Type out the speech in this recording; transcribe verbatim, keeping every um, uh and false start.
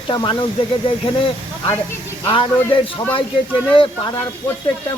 একটা মানুষ দেখেছে এখানে, আর আর ওদের সবাইকে চেনে, পাড়ার প্রত্যেকটা।